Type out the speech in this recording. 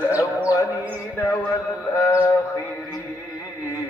الأولين والآخرين.